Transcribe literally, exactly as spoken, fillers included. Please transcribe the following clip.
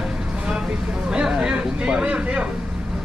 Mayor, sa'yo, Bombay. Mayor, sa'yo.